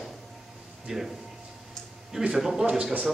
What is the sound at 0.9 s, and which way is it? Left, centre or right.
Speech, centre.